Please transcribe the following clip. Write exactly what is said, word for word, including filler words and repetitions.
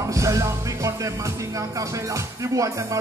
Shella, me gun them a sing a cappella. The boy them a